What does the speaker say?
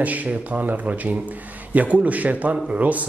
الشيطان الرجيم. يقول الشيطان.